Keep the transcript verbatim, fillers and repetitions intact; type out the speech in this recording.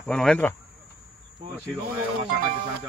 Bueno, entra. Pues si no, no.